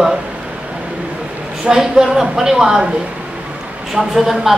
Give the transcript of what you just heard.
सही गर्न पनि उहाँहरूले संशोधनमा।